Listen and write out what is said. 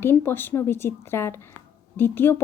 প্রশ্ন বিচিত্রার দ্বিতীয়।